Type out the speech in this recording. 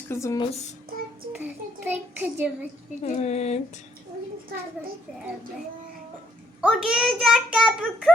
Kızımız. Tatlı kızımız. Evet. O gelecek.